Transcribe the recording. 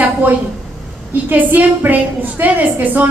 Apoyen y que siempre ustedes que son